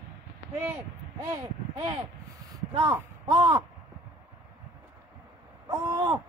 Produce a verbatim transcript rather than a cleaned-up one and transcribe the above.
Eh, eh, eh, no, oh, oh.